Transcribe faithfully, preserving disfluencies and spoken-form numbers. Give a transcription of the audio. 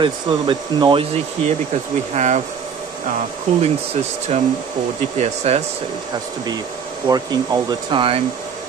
It's a little bit noisy here because we have a cooling system for D P S S. It has to be working all the time.